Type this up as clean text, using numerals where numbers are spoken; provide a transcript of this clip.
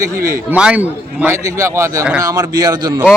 দেখিবে। মাই। মাই দেখবে কোয়া, মানে আমার বিয়ার জন্য।